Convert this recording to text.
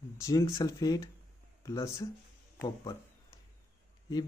Zinc sulphate plus copper. ये।